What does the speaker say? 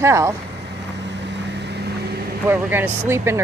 Hotel, where we're going to sleep in.